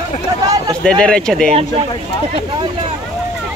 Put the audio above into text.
Tapos dediretso din.